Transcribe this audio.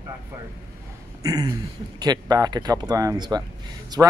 Backfired. Kicked back a couple times, but it's running.